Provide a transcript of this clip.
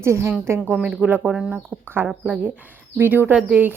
যে হ্যাং ট্যাং কমেন্টগুলো করেন না, খুব খারাপ লাগে। ভিডিওটা।